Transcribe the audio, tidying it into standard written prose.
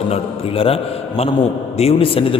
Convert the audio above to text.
ప్రియులారా, మనము దేవుని సన్నిధిలో.